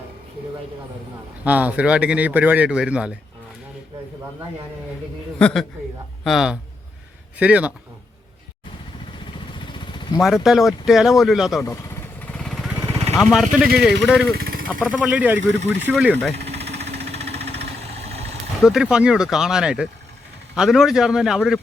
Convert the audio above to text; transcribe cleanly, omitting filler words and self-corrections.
സ്ഥിരമായിട്ട് വരുന്നതാണ്. ആ, സ്ഥിരമായിട്ട് ഇങ്ങനെ ഈ പരിപാടിയായിട്ട് വരുന്നതല്ലേ? ഞാൻ ഇപ്രാവശ്യം വന്നാൽ ഞാൻ എന്റെ വീട് ചെയ്താ. ആ, ശരി എന്നാ. മരത്തേൽ ഒറ്റ ഇല പോലും ഇല്ലാത്തതുണ്ടോ? ആ മരത്തിന്റെ കീഴെ ഇവിടെ ഒരു അപ്പുറത്തെ പള്ളിയുടെ ആയിരിക്കും ഒരു കുരിശുപള്ളിയുണ്ടേ. ഇതൊത്തിരി ഭംഗിയുണ്ട് കാണാനായിട്ട്. അതിനോട് ചേർന്ന് തന്നെ അവിടെ ഒരു